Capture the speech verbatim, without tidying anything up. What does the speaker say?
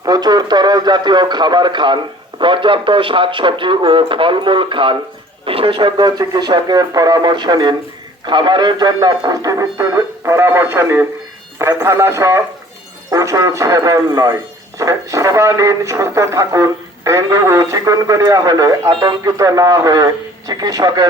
প্রচুর তরল জাতীয় খাবার খান, পর্যাপ্ত শাকসবজি ও ফলমূল খান, বিশেষজ্ঞ চিকিৎসকের পরামর্শ নিন, খাবারের জন্য পুষ্টিবিদদের পরামর্শ নিন, ব্যথানাশক ওষুধ সেবন নয়, সেবা নিন, সুস্থ থাকুন। ডেঙ্গু ও চিকুনগুনিয়া হলে আতঙ্কিত না হয়ে চিকিৎসকের।